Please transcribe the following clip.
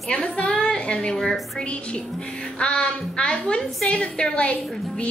Amazon, and they were pretty cheap. I wouldn't say that they're like the